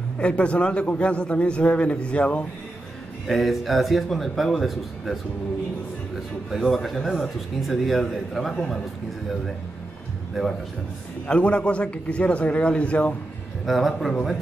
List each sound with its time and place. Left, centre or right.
0.2 s a man's voice: centre
3.3 s speech: centre
6.5 s speech: centre
10.4 s speech: centre
11.2 s a man's voice: centre
13.7 s speech: centre